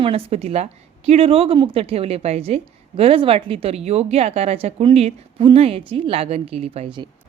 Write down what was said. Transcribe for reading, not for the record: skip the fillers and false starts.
वनस्पतीला कीडरोगमुक्त ठेवले पाहिजे. गरज वाटली तर योग्य आकाराच्या कुंडीत पुन्हा याची लागण केली पाहिजे.